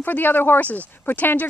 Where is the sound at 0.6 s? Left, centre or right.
Left.